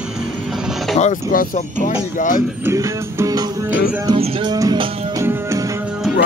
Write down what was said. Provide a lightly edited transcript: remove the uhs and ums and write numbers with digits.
Let's got some fun, you guys.